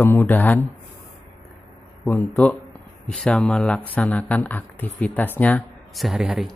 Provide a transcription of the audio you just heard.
Kemudahan untuk bisa melaksanakan aktivitasnya sehari-hari.